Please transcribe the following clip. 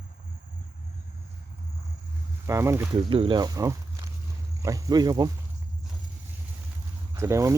ปลามันก็ถืกรื้อแล้ว เอา ไป ลุยครับผม แสดงว่ามี